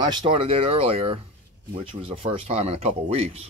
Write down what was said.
I started it earlier, which was the first time in a couple weeks.